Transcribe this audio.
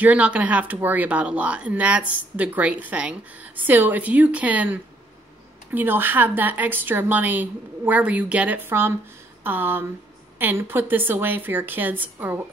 You're not going to have to worry about a lot. And that's the great thing. So if you can, you know, have that extra money wherever you get it from, and put this away for your kids or